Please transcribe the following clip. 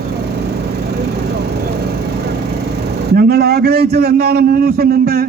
ഞങ്ങൾ ആഗ്രഹിച്ചത് എന്താണ്? 3 ദിവസം മുമ്പേ.